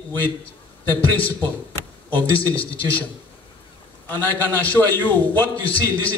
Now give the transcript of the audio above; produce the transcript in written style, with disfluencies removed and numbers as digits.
With the principal of this institution. And I can assure you, what you see in this